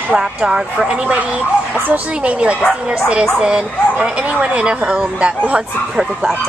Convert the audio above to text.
Lapdog for anybody, especially maybe like a senior citizen or anyone in a home that wants a perfect lapdog.